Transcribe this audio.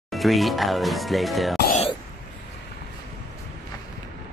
3 hours later.